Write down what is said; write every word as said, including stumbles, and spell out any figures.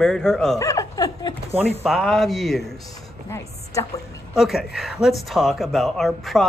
Married her up. twenty-five years. Now he's stuck with me. Okay, let's talk about our product.